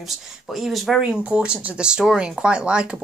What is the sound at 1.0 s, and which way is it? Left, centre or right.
Speech, centre.